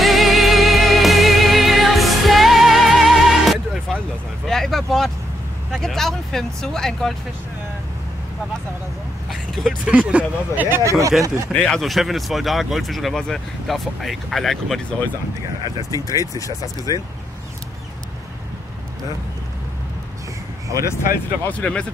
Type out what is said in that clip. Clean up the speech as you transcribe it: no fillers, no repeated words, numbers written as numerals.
Eventuell fallen lassen einfach. Ja, über Bord. Da gibt es auch einen Film zu, ein Goldfisch über Wasser oder so. Ein Goldfisch unter Wasser, ja, genau. Man kennt ihn. Nee, also Chefin ist voll da, Goldfisch unter Wasser. Da, ey, allein guck mal diese Häuser an, Digga. Also das Ding dreht sich, hast du das gesehen? Ja. Aber das Teil sieht doch aus wie der Messe.